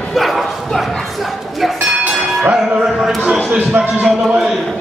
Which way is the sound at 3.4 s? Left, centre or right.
Right.